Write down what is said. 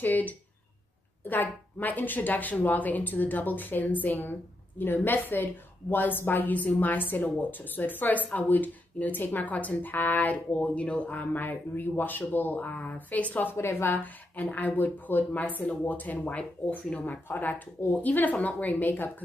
Like my introduction rather into the double cleansing, you know, method was by using micellar water. So at first I would, you know, take my cotton pad or, you know, my rewashable face cloth, whatever, and I would put micellar water and wipe off, you know, my product. Or even if I'm not wearing makeup, because